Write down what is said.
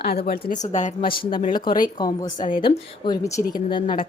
അതുപോലെ തന്നെ സുധാകരൻ മാഷും തമ്മിലുള്ള കുറേ കോമ്പോസ്, അതായത് ഒരുമിച്ചിരിക്കുന്നത്,